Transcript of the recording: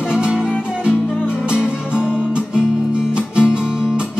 Na, na, na, na, na, na.